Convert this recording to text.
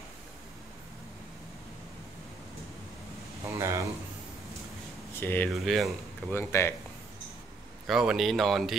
ห้องน้ำ เครู้เรื่องกระเบื้องแตก ก็วันนี้นอนที่